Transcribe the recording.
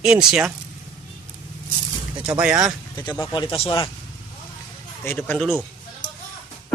Inch ya. Kita coba ya, kita coba kualitas suara. Kita hidupkan dulu.